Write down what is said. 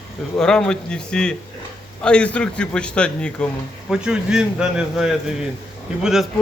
Грамотні всі, а інструкцію почитати нікому. Почув дзвін, да не знає, де він. І буде.